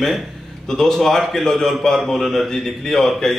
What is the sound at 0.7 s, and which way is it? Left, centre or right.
A man's voice, centre.